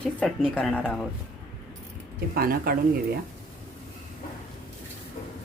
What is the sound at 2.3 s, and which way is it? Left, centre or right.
Speech, right.